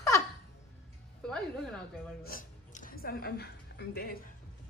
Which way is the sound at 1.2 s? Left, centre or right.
Centre.